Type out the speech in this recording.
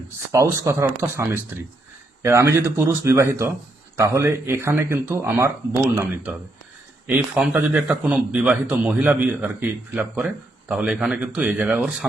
Spouse কথার অর্থ স্বামী স্ত্রী। এবার আমি যদি পুরুষ বিবাহিত, তাহলে এখানে কিন্তু আমার বউর নাম লিখতে হবে। এই ফর্মটা যদি একটা কোনো বিবাহিত মহিলা আর কি ফিল আপ করে, তাহলে এখানে কিন্তু এই জায়গায় ওর স্বামী।